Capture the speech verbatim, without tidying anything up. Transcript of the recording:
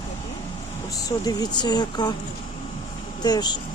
Ось, о, дивіться, яка теж.